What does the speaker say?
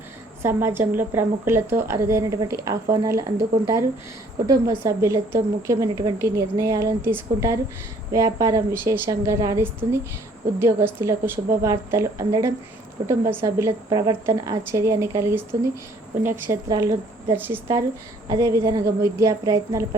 సమాజంలో ప్రముఖులతో అరుదైనటువంటి ఆహ్వానాలు అందుకుంటారు. కుటుంబ సభ్యులతో ముఖ్యమైనటువంటి నిర్ణయాలను తీసుకుంటారు. వ్యాపారం విశేషంగా రాణిస్తుంది. ఉద్యోగస్తులకు శుభవార్తలు అందడం, కుటుంబ సభ్యుల ప్రవర్తన ఆశ్చర్యాన్ని కలిగిస్తుంది. పుణ్యక్షేత్రాలను దర్శిస్తారు. అదేవిధంగా విద్యా ప్రయత్నాలు.